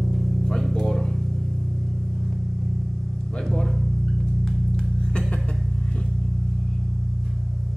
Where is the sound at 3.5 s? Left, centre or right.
Centre.